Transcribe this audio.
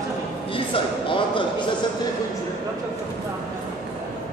İyi say. Avantaj. Mesela sen tek oyuncu.